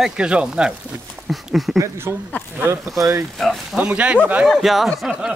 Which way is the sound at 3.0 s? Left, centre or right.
Right.